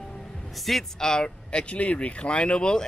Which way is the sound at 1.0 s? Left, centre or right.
Centre.